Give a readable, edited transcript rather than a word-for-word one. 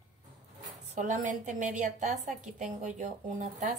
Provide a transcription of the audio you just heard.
Solamente media taza, aquí tengo yo una taza.